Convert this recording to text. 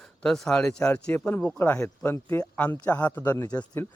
तर 4.5चे पण बोकड आहेत, पण ते आमच्या हातधरणीचे असतील.